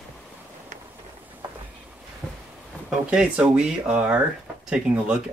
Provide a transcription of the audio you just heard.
Okay, so we are taking a look